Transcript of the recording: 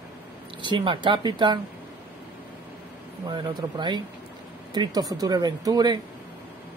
Shima Capital. Vamos a ver otro por ahí. Crypto Future Venture.